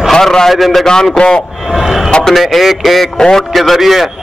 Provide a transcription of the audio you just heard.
हर राय दहिंदगान को अपने एक एक वोट के जरिए।